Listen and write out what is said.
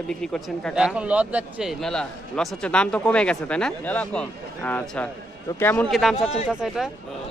বিক্রি করছেন কাকা? এখন লস যাচ্ছে মেলা। লস হচ্ছে, দাম তো কমে গেছে তাই না? মেলা কম। আচ্ছা, তো কেমন কি দাম চাচ্ছেন চাচা এটা?